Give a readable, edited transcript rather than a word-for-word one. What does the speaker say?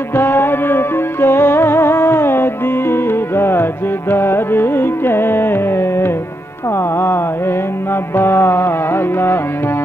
धर के, धीरज धर के आए न बालम।